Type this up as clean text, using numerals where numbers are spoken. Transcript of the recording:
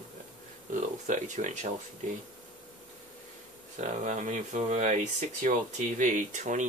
A little 32-inch LCD. So, I mean, for a 6-year-old TV, 20